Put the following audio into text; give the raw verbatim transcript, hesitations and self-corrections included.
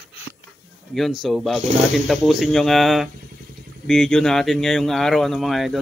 Yun, so bago natin tapusin yung uh, video natin ngayong araw, ano mga idol.